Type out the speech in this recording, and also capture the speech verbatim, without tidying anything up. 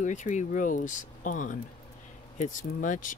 Or three rows on. It's much